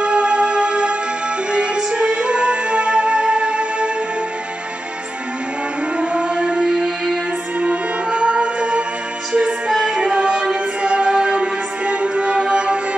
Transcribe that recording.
Vicino a te, Santa Maria, sua madre, și speranța noastră în toate.